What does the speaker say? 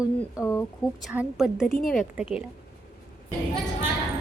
खूप छान पद्धतीने व्यक्त केला.